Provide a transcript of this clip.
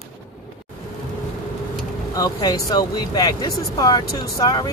Okay, so we back. This is part two. Sorry.